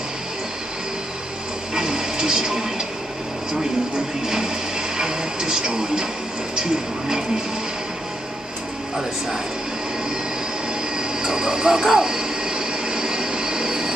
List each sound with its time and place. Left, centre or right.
1.8 s television: centre
4.9 s speech: centre
11.0 s train: centre